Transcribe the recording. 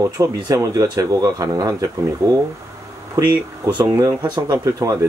초미세먼지가 제거가 가능한 제품이고, 프리 고성능 활성탄 필터가